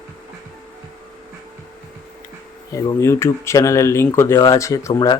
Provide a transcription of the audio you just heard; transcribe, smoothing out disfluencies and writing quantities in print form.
এবং ইউটিউব চ্যানেলের লিঙ্কও দেওয়া আছে, তোমরা।